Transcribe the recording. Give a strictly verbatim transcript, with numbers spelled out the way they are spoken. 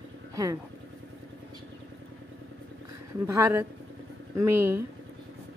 हैं। भारत में।